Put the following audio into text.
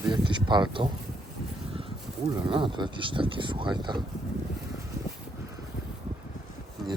Jakieś palto. Ulala, to jakieś takie, słuchaj, ta. Nie.